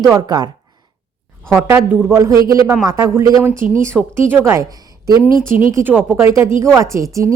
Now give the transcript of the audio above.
দরকার। হঠাৎ দুর্বল হয়ে গেলে বা মাথা ঘুরলে যেমন চিনি শক্তি যোগায়, তেমনি চিনির কিছু অপকারিতা দিকও আছে। চিনি।